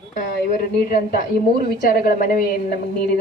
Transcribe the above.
ಇವರು ನೀಡಿದಂಥ ಈ ಮೂರು ವಿಚಾರಗಳ ಮನವಿಯನ್ನು ನಮಗೆ ನೀಡಿದ.